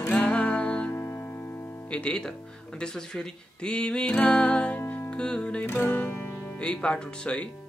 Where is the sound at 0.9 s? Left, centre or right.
Left.